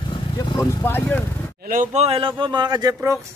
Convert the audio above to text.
Jeprox buyer. Hello po mga ka-Jeprox.